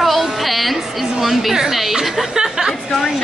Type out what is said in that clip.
Whole pants is one big stain. It's going.